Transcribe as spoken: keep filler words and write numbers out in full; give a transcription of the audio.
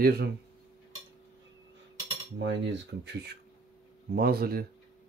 Режем. Майонезиком чуть-чуть мазали.